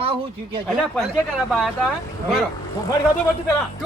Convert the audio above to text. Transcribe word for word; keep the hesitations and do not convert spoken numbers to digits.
આ હું થયું કે અલ્યા પંચે કરાવવા આયા તા. બરો. મારી વાતો પડતી પેલા.